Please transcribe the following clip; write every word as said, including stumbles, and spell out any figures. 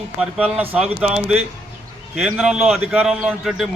పరిపాలన సాగుతూ ఉంది. కేంద్రంలో అధికారంలో ఉన్నటువంటి.